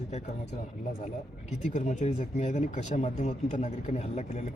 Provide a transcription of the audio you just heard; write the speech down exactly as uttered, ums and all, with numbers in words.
काही कर्मचाऱ्यांवर हल्ला झाला, किती कर्मचारी जखमी आहेत आणि कशा माध्यमातून त्या नागरिकांनी हल्ला केलेला?